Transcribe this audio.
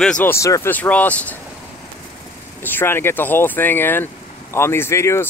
Visible surface rust. Just trying to get the whole thing in. On these videos,